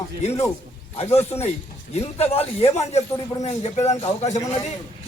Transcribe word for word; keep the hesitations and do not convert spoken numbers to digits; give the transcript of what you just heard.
ఇండ్లు అవి వస్తున్నాయి. ఇంత వాళ్ళు ఏమని చెప్తున్నారు? ఇప్పుడు మేము చెప్పేదానికి అవకాశం ఉన్నది.